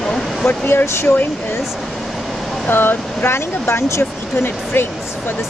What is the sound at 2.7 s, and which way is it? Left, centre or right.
Speech, left.